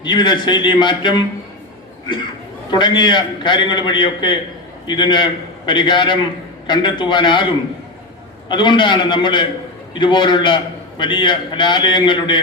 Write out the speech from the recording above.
ജീവിതശൈലി മാറ്റം തുടങ്ങിയ കാര്യങ്ങൾ വഴിയൊക്കെ ഇതിന് പരിഹാരം കണ്ടെത്തുവാനാകും. അതുകൊണ്ടാണ് നമ്മൾ ഇതുപോലുള്ള വലിയ കലാലയങ്ങളുടെ.